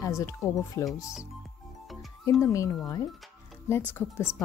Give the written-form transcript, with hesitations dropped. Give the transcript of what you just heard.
as it overflows. In the meanwhile, let's cook the